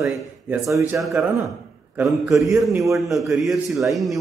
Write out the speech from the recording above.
आहे याचा विचार करा ना. कारण करिअर निवडणं, करिअरची लाईन.